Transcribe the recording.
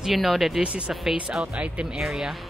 You know that this is a phase out item area.